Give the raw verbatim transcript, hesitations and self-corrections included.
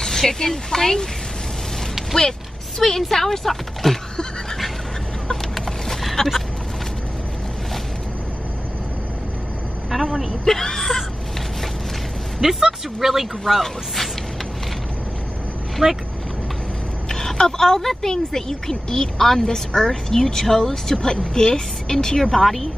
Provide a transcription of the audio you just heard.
Chicken plank with sweet and sour sauce. I don't want to eat this. This looks really gross. Like, of all the things that you can eat on this earth, you chose to put this into your body?